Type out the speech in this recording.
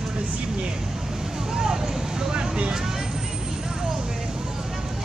Le scimmie. Avanti.